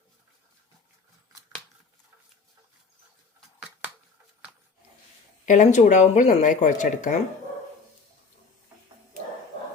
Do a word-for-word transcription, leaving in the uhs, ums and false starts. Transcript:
ഇളം ചൂടാവുമ്പോൾ നന്നായി കുഴച്ചെടുക്കാം.